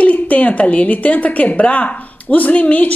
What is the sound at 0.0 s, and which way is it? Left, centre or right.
Speech, left.